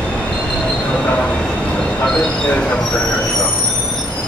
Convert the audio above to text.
(no speech)